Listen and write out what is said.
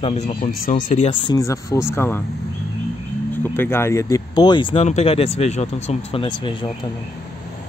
Na mesma condição seria a cinza fosca lá. Acho que eu pegaria depois. Não, não pegaria SVJ, não sou muito fã da SVJ não.